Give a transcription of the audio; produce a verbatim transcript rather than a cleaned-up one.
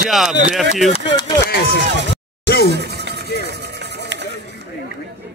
Job, nephew. Pass is two.